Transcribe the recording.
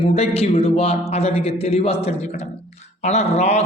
முடக்கி விடுவார். அதை நீங்கள் தெளிவாக தெரிஞ்சுக்கணும். ஆனால் ராகு.